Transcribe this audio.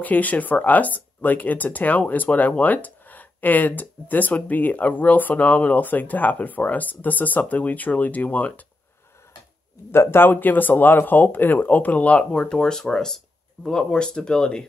Location for us, like into town, is what I want. And this would be a real phenomenal thing to happen for us. This is something we truly do want. That would give us a lot of hope, and it would open a lot more doors for us. A lot more stability.